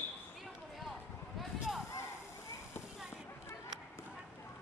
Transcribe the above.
見ろこれよ。